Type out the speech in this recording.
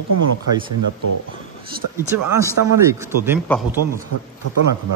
ドコモの回線だと一番下まで行くと電波ほとんど立たなくなる。